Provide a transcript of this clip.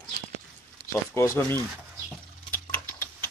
Só ficou os raminhos.